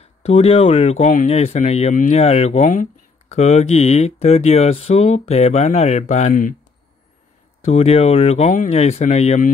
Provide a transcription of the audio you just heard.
두려울 공, 여기서는 염려할 공, 거기 더디어수 배반할 반. 두려울 공, 여기서는